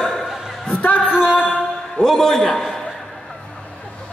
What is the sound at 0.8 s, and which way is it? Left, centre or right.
Music, left.